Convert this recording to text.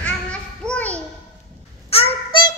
Amas boy.